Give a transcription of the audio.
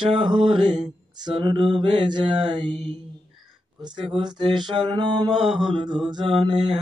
শহরে চল ডুবে যাই, খুঁজতে খুঁজতে স্বর্ণমহল দুজনে।